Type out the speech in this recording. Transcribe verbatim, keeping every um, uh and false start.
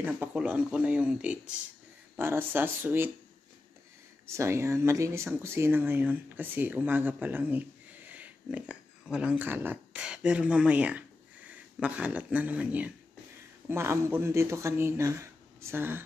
Pinapakuluan ko na yung dates para sa sweet. So, ayan. Malinis ang kusina ngayon kasi umaga pa lang eh. Walang kalat. Pero mamaya, makalat na naman yan. Umaambon dito kanina sa